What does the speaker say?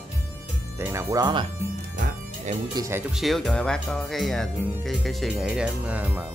Tiền nào của đó mà. Đó, em muốn chia sẻ chút xíu cho các bác có cái suy nghĩ để mà.